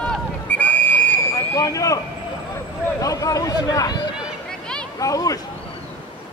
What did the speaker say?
Antônio! Dá o Gaúcho lá! Gaúcho!